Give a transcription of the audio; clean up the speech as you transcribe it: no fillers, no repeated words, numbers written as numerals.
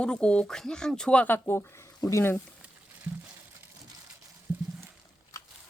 모르고 그냥 좋아갖고 우리는.